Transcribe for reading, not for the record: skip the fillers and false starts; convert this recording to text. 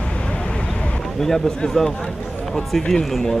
Ну, я би сказав, по-цивільному.